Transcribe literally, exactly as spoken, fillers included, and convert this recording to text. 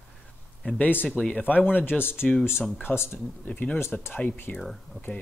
And basically, if I want to just do some custom, if you notice the type here, okay,